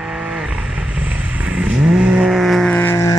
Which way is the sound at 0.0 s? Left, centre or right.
Centre.